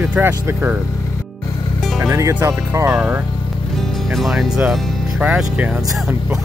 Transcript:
The trash to the curb. And then he gets out the car and lines up trash cans on